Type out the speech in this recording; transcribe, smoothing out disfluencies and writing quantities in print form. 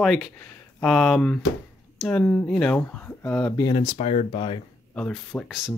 Like, and, you know, being inspired by other flicks and